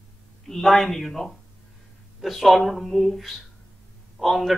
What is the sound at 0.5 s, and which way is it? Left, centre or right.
A man's voice, centre.